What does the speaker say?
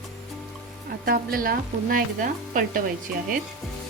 आता आपल्याला पुन्हा एकदा पलटवायची आहेत.